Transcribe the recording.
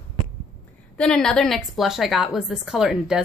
Then another NYX blush I got was this color in